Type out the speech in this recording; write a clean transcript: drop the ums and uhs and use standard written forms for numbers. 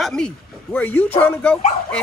Not me. Where you trying to go and